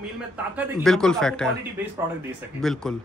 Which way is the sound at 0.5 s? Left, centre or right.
Centre.